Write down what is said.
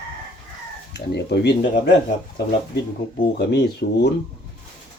อันนี้เอาไปวิ่นนะครับเด้อครับสำหรับวิ่นของปูก็มี0